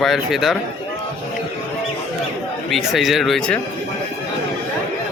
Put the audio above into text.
পায়ের feather big সাইজের রয়েছে।